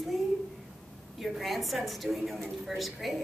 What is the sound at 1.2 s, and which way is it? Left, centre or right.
A woman's voice, centre.